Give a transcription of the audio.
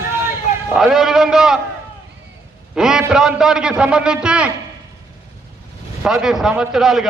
అదేవిధంగా ఈ ప్రాంతానికి సంబంధించి 10 సంవత్సరాలు.